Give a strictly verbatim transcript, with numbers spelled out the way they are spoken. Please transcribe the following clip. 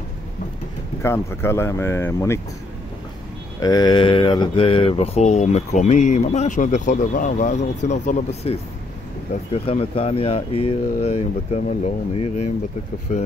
כאן מחכה להם מונית על ידי בחור מקומי, ממש לכל דבר, ואז הם רוצים לחזור לבסיס. להזכירכם, נתניה, עיר עם בתי מלון, עיר עם בתי קפה.